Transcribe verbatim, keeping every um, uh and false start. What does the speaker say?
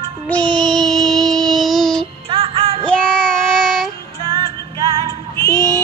B. Tak Ya. Terganti.